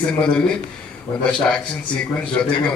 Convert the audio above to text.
ಸಿನಿಮಾದಲ್ಲಿ ಒಂದಷ್ಟು action sequence ಜೊತೆಗೆ.